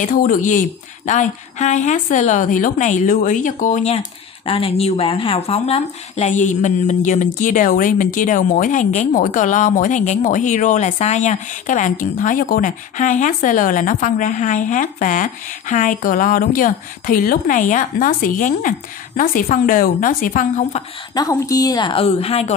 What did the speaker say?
Thu được gì? Đây, 2HCl thì lúc này lưu ý cho cô nha. Đây là nhiều bạn hào phóng lắm, là gì, mình giờ mình chia đều đi, mình chia đều mỗi thằng gắn mỗi clo, mỗi thằng gắn mỗi hydro là sai nha. Các bạn thấy cho cô nè, 2HCl là nó phân ra 2H và 2 clo đúng chưa? Thì lúc này á nó sẽ gắn nè, nó sẽ phân đều, nó sẽ phân không, nó không chia là 2.